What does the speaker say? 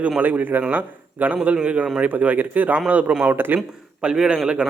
மலை உள்ளிட்ட இடங்கள்லாம் கன முதல் மிக கனமழை பதிவாகியிருக்கு. ராமநாதபுரம் மாவட்டத்திலும் பல்வேறு இடங்களில் கன.